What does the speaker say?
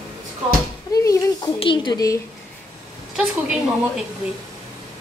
It's called. What are we even cooking today? Just cooking normal egg bread.